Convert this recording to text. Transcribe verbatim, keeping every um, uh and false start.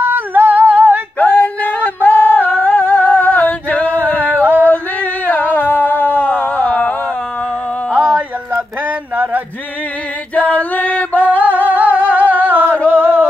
لکن منجھ اولياء۔ آيل ڀينر جي جل بارو۔